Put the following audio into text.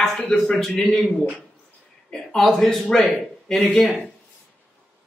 After the French and Indian War, of his raid, and again,